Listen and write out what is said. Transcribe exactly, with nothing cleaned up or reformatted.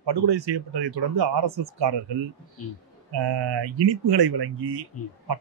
படுகொலை செய்யப்பட்டதை தொடர்ந்து R S S காரர்கள் ம். இனிப்புகளை வழங்கி ம்.